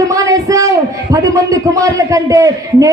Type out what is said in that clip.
మానేసావు. 10 మంది కుమారుల కంటే.